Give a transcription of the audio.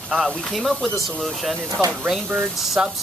We came up with a solution. It's called Rainbird